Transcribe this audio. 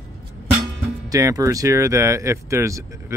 Dampers here that if there's